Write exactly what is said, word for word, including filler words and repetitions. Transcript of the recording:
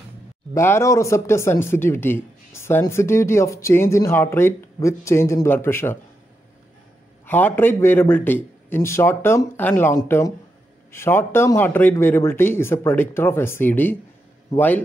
Baroreceptor sensitivity, sensitivity of change in heart rate with change in blood pressure. Heart rate variability in short term and long term. Short term heart rate variability is a predictor of S C D, while